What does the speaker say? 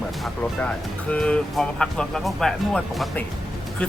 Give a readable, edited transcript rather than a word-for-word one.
เหมือนพักรถได้อะ คือพอมาพักรถแล้วก็แวะนวดปกติ คือ